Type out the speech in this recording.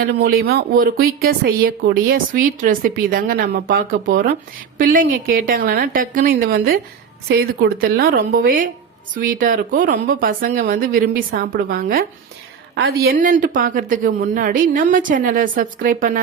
மூலியமா ஒரு குயிக்காக செய்யக்கூடிய ஸ்வீட் ரெசிபி தாங்க நம்ம பார்க்க போகிறோம். பிள்ளைங்க கேட்டாங்களா டக்குன்னு இந்த வந்து செய்து கொடுத்துடலாம். ரொம்பவே ஸ்வீட்டாக இருக்கும். ரொம்ப பசங்க வந்து விரும்பி சாப்பிடுவாங்க. அது என்னன்ட்டு பார்க்கறதுக்கு முன்னாடி நம்ம சேனலை சப்ஸ்கிரைப் பண்ண